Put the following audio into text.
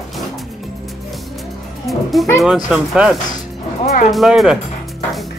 You want some pets? A bit later.